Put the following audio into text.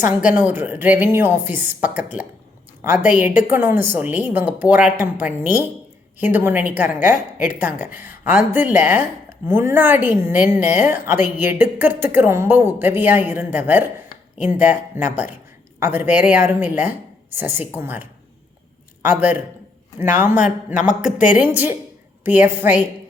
Sanganur revenue office பக்கத்தில். அதை எடுக்கணும்னு சொல்லி இவங்க போராட்டம் பண்ணி ஹிந்து முன்னணிக்காரங்க எடுத்தாங்க. அதில் முன்னாடி நின்று அதை எடுக்கிறதுக்கு ரொம்ப உதவியாக இருந்தவர் இந்த நபர். அவர் வேறு யாரும் இல்லை, சசிகுமார். அவர் நமக்கு தெரிஞ்சு பிஎஃப்ஐ.